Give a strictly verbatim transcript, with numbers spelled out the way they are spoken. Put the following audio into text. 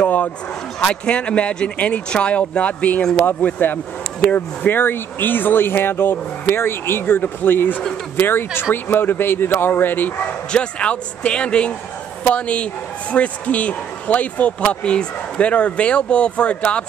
Dogs. I can't imagine any child not being in love with them. They're very easily handled, very eager to please, very treat motivated already. Just outstanding, funny, frisky, playful puppies that are available for adoption.